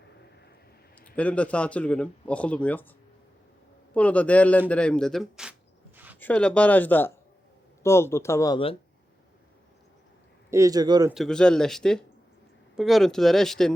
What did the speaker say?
Benim de tatil günüm. Okulum yok. Bunu da değerlendireyim dedim. Şöyle barajda doldu tamamen. İyice görüntü güzelleşti. Bu görüntüler eşliğinde.